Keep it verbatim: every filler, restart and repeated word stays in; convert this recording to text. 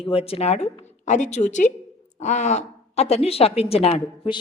వచ్చినాడు. అది చూచి అతన్ని శపించినాడు.